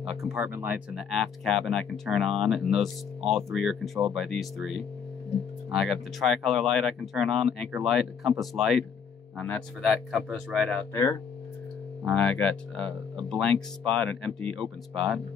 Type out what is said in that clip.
Compartment lights in the aft cabin I can turn on, and those all three are controlled by these three. I got the tricolor light I can turn on, anchor light, a compass light, and that's for that compass right out there. I got a blank spot, an empty open spot.